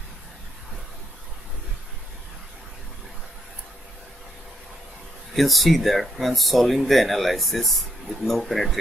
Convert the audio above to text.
You can see that when solving the analysis with no penetration.